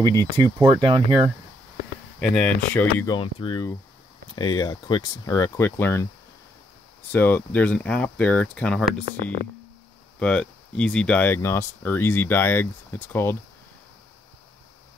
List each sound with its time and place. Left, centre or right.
0.2 s speech: centre
2.1 s speech: centre
7.1 s speech: centre
10.1 s speech: centre